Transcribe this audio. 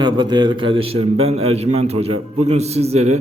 Merhaba değerli kardeşlerim, ben Ercüment Hoca. Bugün sizlere